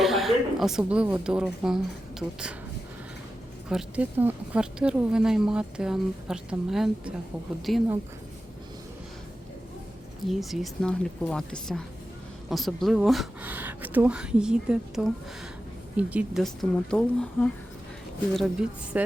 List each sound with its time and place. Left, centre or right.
0.0 s speech: centre
3.7 s speech: centre
10.2 s speech: centre
18.9 s a woman's voice: centre